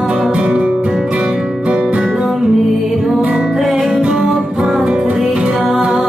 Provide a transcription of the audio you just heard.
No, me no tengo patria.